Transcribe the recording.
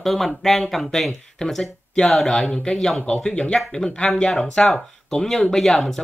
Tư mình đang cầm tiền thì mình sẽ chờ đợi những cái dòng cổ phiếu dẫn dắt để mình tham gia đoạn sau. Cũng như bây giờ mình sẽ